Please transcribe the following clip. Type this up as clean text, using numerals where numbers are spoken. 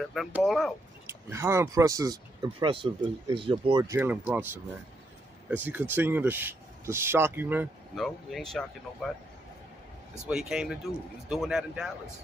Let him ball out. How impressive is your boy Jalen Brunson, man? Is he continuing to shock you, man? No, he ain't shocking nobody. That's what he came to do. He was doing that in Dallas.